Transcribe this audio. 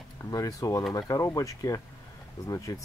Нарисовано на коробочке. Значит,